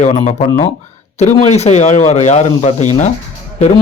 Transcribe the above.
நம்ம பண்ணோம். திருமழிசை ஆழ்வார் யாருன்னு பார்த்தீங்கன்னா,